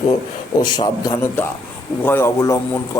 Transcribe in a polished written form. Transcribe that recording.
ও সাবধানতা উভয় অবলম্বন।